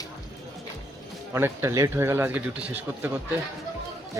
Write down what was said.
অনেকটা লেট হয়ে গেল আজকে ডিউটি শেষ করতে করতে।